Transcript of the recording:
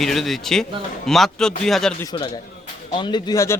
ভিডিওতে দিচ্ছি মাত্র 2200 টাকায়, অনলি 2000।